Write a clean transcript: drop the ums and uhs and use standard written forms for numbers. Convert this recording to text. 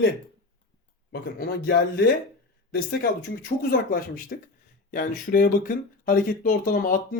Bakın ona geldi. Destek aldı. Çünkü çok uzaklaşmıştık. Yani şuraya bakın. Hareketli ortalama 60.